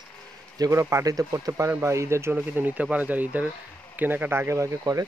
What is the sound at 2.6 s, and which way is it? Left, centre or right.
Speech, right.